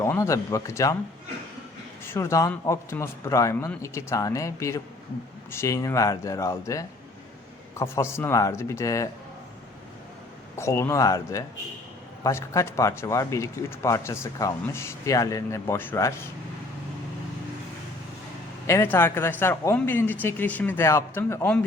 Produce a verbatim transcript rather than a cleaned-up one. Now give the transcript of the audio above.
Ona da bir bakacağım. Şuradan Optimus Prime'ın iki tane bir şeyini verdi herhalde. Kafasını verdi. Bir de kolunu verdi. Başka kaç parça var? bir, iki, üç parçası kalmış. Diğerlerini boş ver. Evet arkadaşlar, on birinci çekilişimi de yaptım ve on bir.